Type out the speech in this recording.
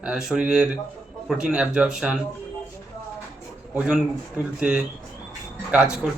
শরীরের protein absorption, ওজন তুলতে কাজ করতে।